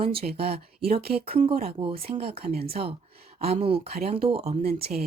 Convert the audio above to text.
죄가 이렇게 큰 거라고 생각하면서 아무 가량도 없는 채.